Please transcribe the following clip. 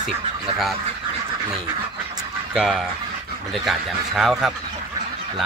10นะครับ นี่ ก็ บรรยากาศยามเช้าครับ